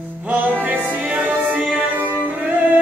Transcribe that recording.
Aunque siano siempre.